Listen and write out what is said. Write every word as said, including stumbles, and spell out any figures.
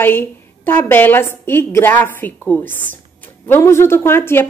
Aí, tabelas e gráficos. Vamos junto com a tia.